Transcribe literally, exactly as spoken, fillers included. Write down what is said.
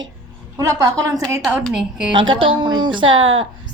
Wala pa ako lang sa itaod ni. Kay Ang katong sa.